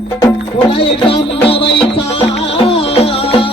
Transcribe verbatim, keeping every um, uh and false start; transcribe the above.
बोला एकदा अंबाबाईचा.